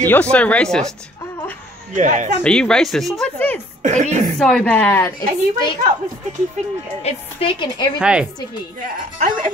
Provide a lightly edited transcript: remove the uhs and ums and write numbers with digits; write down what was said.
You're so racist. Oh. Yeah. Are you racist? What's this? It is so bad. It's And you wake up with sticky fingers. It's thick and everything's sticky. Yeah.